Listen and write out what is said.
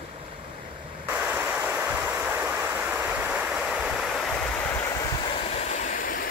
(no speech)